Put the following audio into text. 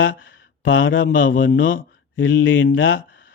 ಪ್ರಾರಂಭವನ್ನು ಇಲ್ಲಿಂದ.